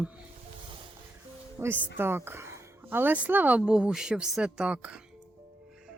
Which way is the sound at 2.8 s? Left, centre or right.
Right.